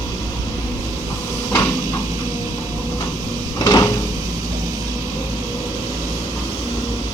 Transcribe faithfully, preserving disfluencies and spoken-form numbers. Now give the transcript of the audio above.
(no speech)